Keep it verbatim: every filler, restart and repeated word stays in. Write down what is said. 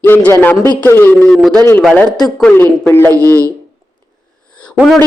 என்ற நம்பிக்கையை நீ முதலில் வளர்த்துக்கொள் என் பிள்ளையே. உன்னுடைய.